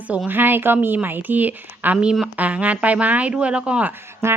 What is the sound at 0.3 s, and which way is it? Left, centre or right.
Speech, right.